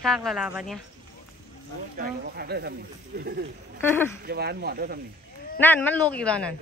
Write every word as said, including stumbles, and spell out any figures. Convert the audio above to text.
คักแล้วล่ะบัดเนี้ย จ่ายกับว่าคักเด้อทำนี่ จะหวานหมอดเด้อทำนี่ นั่นมันลุกอีกแล้วนั่น